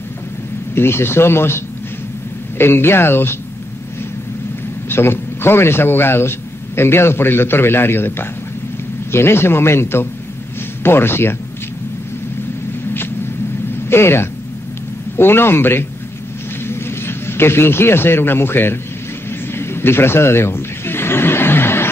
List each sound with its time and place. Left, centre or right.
0.7 s a man's voice: left
2.6 s a man's voice: left
4.8 s a man's voice: left
13.8 s a man's voice: left
19.5 s a sound: left